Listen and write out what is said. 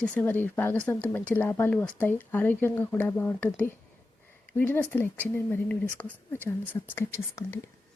చేసేవారి భాగస్వామితో మంచి లాభాలు వస్తాయి. ఆరోగ్యంగా కూడా బాగుంటుంది. వీడియో నచ్చితే లైక్ చేయండి. మరిన్ని వీడియోస్ కోసం మా ఛానల్ సబ్స్క్రైబ్ చేసుకోండి.